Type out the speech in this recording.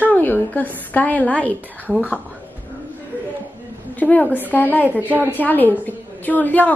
上有一个 skylight，很好。这边有个 skylight，这样家里就亮。